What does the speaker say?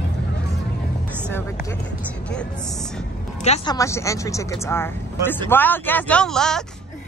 So we're getting tickets. Guess how much the entry tickets are? Just wild guess, don't look.